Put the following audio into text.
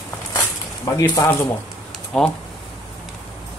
Bagi faham semua. Oh.